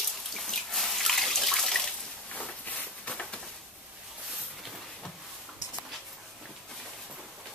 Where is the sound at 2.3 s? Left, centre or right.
Left.